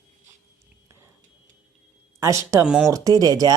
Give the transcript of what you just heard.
Ashtamoorthy രജ.